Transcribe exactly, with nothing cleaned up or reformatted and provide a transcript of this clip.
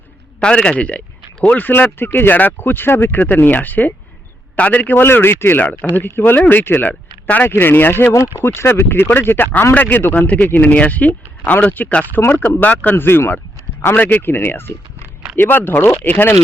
তাদের কাছে যায়। হোলসেলার থেকে যারা খুচরা বিক্রেতা নিয়ে আসে, তাদেরকে বলে রিটেলার। তাদেরকে কি বলে? রিটেলার। তারা কিনে নিয়ে আসে এবং খুচরা বিক্রি করে, যেটা আমরা গিয়ে দোকান থেকে কিনে নিয়ে আসি। আমরা হচ্ছি কাস্টমার বা কনজিউমার, আমরা গিয়ে কিনে নিয়ে আসি। এবার ধরো এখানে।